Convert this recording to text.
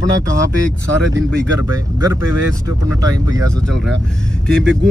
अपना कहाँ पे सारे दिन भाई घर पे वेस्ट अपना टाइम भाई ऐसा चल रहा है कहीं पे।